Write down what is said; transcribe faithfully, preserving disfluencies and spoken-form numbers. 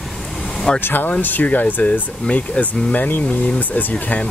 Our challenge to you guys is make as many memes as you can.